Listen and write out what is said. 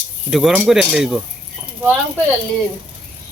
একটু গরম করে লইব। গরম করে লইব।